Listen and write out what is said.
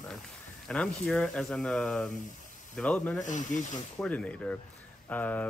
And I'm here as an development and engagement coordinator.